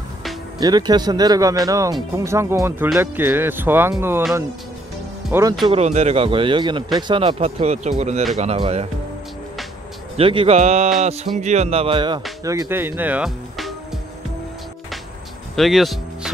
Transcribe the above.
이렇게 해서 내려가면은 궁산공원 둘레길 소악루는 오른쪽으로 내려가고요. 여기는 백산아파트 쪽으로 내려가나 봐요. 여기가 성지였나 봐요. 여기 돼 있네요. 여기.